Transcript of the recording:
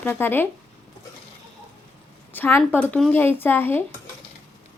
प्रकारे छान परतून घ्यायचं आहे.